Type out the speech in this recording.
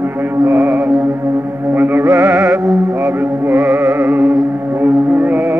In his arms when the rest of his world goes wrong.